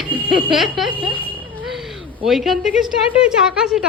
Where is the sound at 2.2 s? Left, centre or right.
Centre.